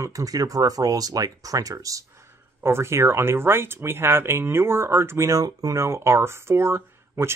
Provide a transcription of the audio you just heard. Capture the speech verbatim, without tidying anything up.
Computer peripherals like printers. Over here on the right, we have a newer Arduino Uno R four, which